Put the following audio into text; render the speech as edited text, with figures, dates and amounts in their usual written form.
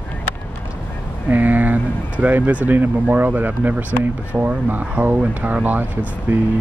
And today I'm visiting a memorial that I've never seen before my whole entire life. It's the